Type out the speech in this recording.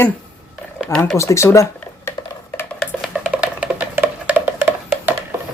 Ang caustic soda.